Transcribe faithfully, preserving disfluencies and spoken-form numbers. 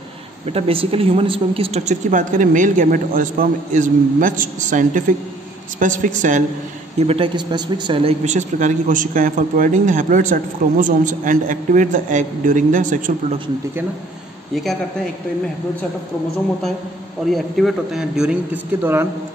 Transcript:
बेटा basically human sperm की structure की बात करें, मेल गैमेट और sperm is much scientific specific cell. ये बेटा एक स्पेसिफिक सेल है, एक विशेष प्रकार की कोशिकाएं for providing the haploid set of chromosomes and activate the egg during the sexual production, ठीक है ना। ये क्या करते हैं, एक तो इनमें haploid set of chromosome होता है और ये एक्टिवेट होते हैं ड्यूरिंग किसके दौरान?